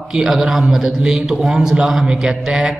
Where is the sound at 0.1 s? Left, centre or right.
Centre.